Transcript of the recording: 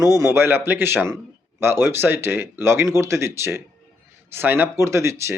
Mobile application বা ওয়েবসাইটে log in করতে দিচ্ছে, সাইন আপ করতে দিচ্ছে।